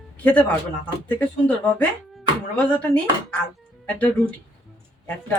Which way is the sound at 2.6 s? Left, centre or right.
Centre.